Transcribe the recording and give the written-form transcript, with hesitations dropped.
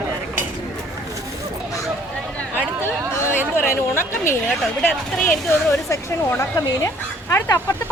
അടുത്ത് എന്ത് പറയാൻ, ഉണക്കമീൻ കേട്ടോ. ഇവിടെ അത്രയും എനിക്ക് തോന്നുന്നു ഒരു സെക്ഷൻ ഉണക്കമീൻ. അടുത്ത് അപ്പുറത്ത്.